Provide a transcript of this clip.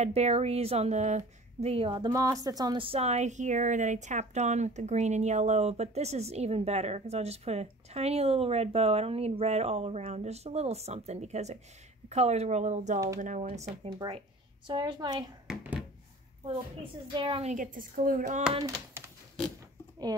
Berries on the moss that's on the side here that I tapped on with the green and yellow, but this is even better because I'll just put a tiny little red bow. I don't need red all around, just a little something because the colors were a little dulled and I wanted something bright. So there's my little pieces there. I'm going to get this glued on.